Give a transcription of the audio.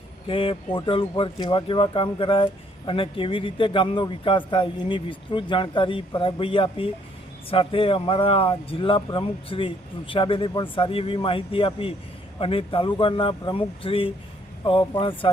કે પોર્ટલ ઉપર કેવા કેવા કામ કરાય અને કેવી રીતે ગામનો વિકાસ થાય એની વિસ્તૃત જાણકારી પરાગભાઈએ આપી. સાથે અમારા જિલ્લા પ્રમુખ શ્રી તૃષાબેને પણ સારી એવી માહિતી આપી અને તાલુકાના પ્રમુખ શ્રી પણ સારી.